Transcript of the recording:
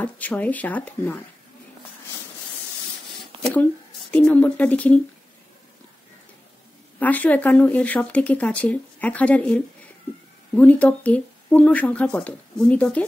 6 7 9। এখন 3 নম্বরটা দেখে নিই। 551 এর সব থেকে কাছের 1000 এর গুণিতককে পূর্ণ সংখ্যা কত? গুণিতকে।